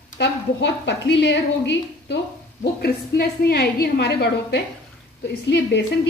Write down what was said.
तब बहुत पतली लेयर होगी तो वो क्रिस्पनेस नहीं आएगी हमारे बड़ों पे, तो इसलिए बेसन की।